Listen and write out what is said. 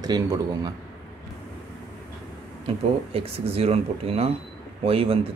3ன்னு போட்டுக்கோங்க. இப்போது எக்ஸுக்கு 0ன்னு போட்டிங்கன்னா ஒய் வந்து.